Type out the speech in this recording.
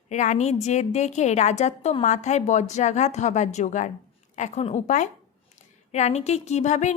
রানীর জেদ দেখে রাজার তো মাথায় বজ্রাঘাত হবার জোগাড়। এখন উপায়? রানীকে কিভাবে